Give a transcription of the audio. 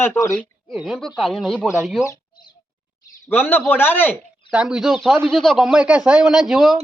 થોડી. એને તો કાર્ય નહીં બોલાડી ગયો. ગમનો પોડા રે. તામ બીજો સો બીજો તો ગામમાં એકાય સહી ના જેવો.